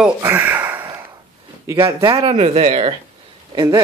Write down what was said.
So, you got that under there, and then